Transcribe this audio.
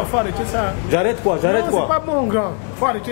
Faut arrêter ça. J'arrête quoi? J'arrête quoi? C'est pas bon, grand. Faut arrêter.